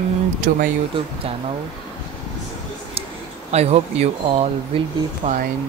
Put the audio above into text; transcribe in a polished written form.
To my YouTube channel. I hope you all will be fine.